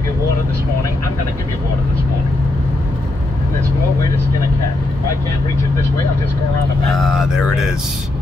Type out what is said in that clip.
You water this morning. I'm going to give you water this morning. And there's no way to skin a cat. If I can't reach it this way, I'll just go around the back. Ah, there it is.